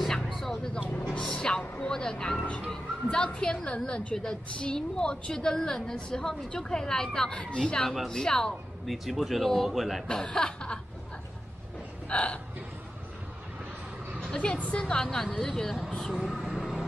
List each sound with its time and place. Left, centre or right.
0.0 s a sound: centre
1.0 s a woman's voice: centre
8.8 s speech: centre
10.0 s a woman's voice: centre
12.1 s speech: left
14.3 s a woman's voice: centre